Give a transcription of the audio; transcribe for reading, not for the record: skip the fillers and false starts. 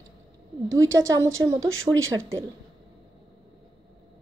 2 চা চামচের মতো সরিষার তেল।